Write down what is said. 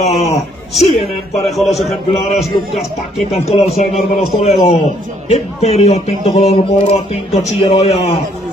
Si vienen parejos los ejemplares, Lucas Paquetas, color San Hermanos Toledo. Imperio, atento color moro, atento Chilleroya.